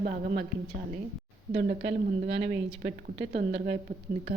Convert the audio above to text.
బాగా మగ్గించాలి. దొండకాయలు ముందుగానే వేయించి పెట్టుకుంటే తొందరగా అయిపోతుంది.